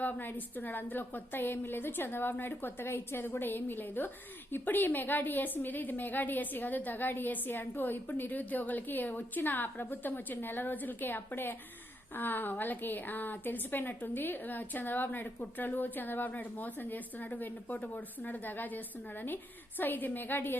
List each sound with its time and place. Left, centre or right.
0.0 s a woman's voice: left